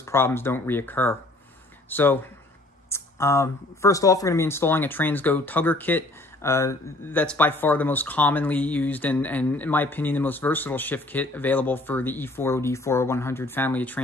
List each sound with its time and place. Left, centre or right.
0.0 s speech: centre